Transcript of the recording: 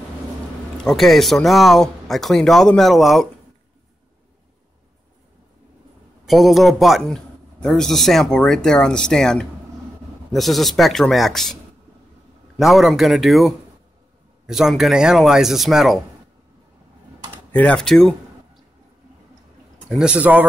Okay, so now I cleaned all the metal out. Pull the little button. There's the sample right there on the stand. This is a Spectromax. Now what I'm going to do is I'm going to analyze this metal. Hit F2. And this is all of our